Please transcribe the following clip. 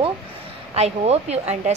I hope you understand.